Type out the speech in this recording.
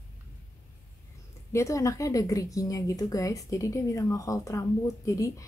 Dia tuh enaknya ada geriginya gitu guys, jadi dia bisa ngehold rambut. Jadi